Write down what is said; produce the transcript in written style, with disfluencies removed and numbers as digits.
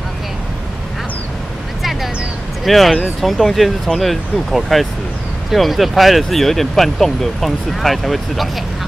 OK，好，我们站的呢，这个没有，从动线是从那个路口开始，因为我们这拍的是有一点半动的方式拍才会自然。 OK，好。